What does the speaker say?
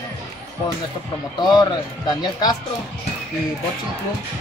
Con nuestro promotor Daniel Castro y Boxing Club.